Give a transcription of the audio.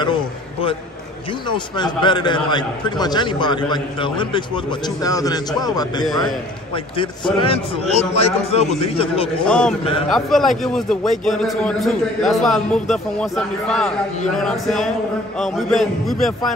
At all. But you know Spence better than like pretty much anybody. Like the Olympics was what, 2012, I think, right? Yeah. Like, did Spence look like himself, or did he just look old, man? I feel like it was the weight gain to 202. That's why I moved up from 175. You know what I'm saying? We've been fighting.